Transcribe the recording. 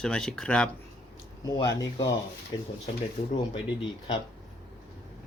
สมาชิกครับ เมื่อวานนี้ก็เป็นผลสำเร็จรุ่ร่วงไปด้วยดีครับ